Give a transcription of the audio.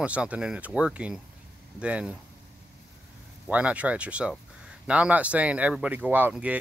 Something and it's working, then why not try it yourself? Now, I'm not saying everybody go out and get